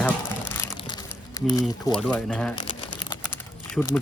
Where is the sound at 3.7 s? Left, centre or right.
Centre.